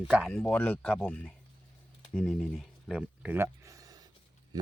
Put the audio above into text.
การบ่ลึกครับผม นี่ นี่ เริ่มถึงแล้ว